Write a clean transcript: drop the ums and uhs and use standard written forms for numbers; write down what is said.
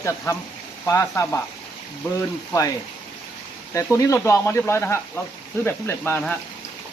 จะทำปลาซาบะ burn ไฟ แต่ตัวนี้เราดองมาเรียบร้อยนะฮะ เราซื้อแบบสำเร็จมานะฮะ